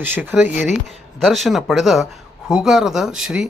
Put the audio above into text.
ಶಿಖರ ಏರಿ ದರ್ಶನ ಪಡೆದ ಹೂಗಾರದ ಶ್ರೀ.